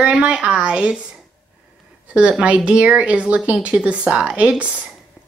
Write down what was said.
In my eyes so that my deer is looking to the sides.